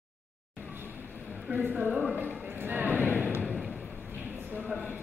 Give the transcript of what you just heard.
Praise the Lord. Amen. So happy.